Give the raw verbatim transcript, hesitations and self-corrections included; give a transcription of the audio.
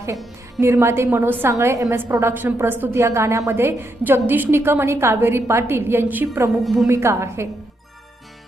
आहे. निर्माते Manoj Sangle, M S production प्रस्तुत या गाण्यामध्ये जगदीश निकम आणि कावेरी पाटील यांची प्रमुख भूमिका आहे.